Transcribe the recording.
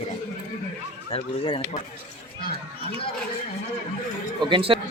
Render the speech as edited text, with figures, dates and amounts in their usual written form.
Sir గురుగారు. Okay sir.